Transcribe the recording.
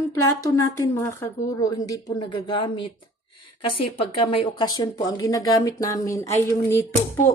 Yung plato natin, mga kaguro, hindi po nagagamit. Kasi pagka may okasyon po, ang ginagamit namin ay yung nito po.